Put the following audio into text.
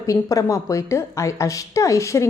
பின்புறமாக போயிட்டு அஷ்ட ஐஸ்வர்ய.